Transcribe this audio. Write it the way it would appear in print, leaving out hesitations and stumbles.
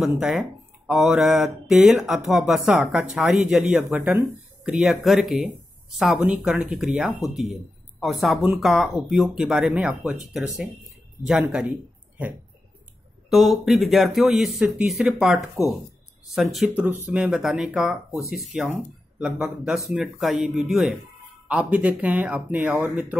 बनता है और तेल अथवा वसा का क्षारीय जलीय अपघटन क्रिया करके साबुनीकरण की क्रिया होती है। और साबुन का उपयोग के बारे में आपको अच्छी तरह से जानकारी है। तो प्रिय विद्यार्थियों, इस तीसरे पाठ को संक्षिप्त रूप में बताने का कोशिश किया हूँ। लगभग 10 मिनट का ये वीडियो है। आप भी देखें, अपने और मित्रों।